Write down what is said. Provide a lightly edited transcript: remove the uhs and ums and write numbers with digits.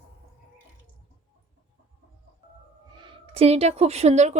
চিনিটা খুব সুন্দর।